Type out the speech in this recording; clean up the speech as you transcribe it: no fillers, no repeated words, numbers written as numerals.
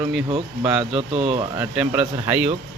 হোক বা যত টেম্পারেচার হাই হোক।